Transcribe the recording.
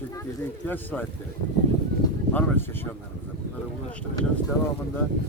Çektiğini ihtiyaç sahipleri Marmaris yaşayanlarımıza bunları ulaştıracağız. Devamında.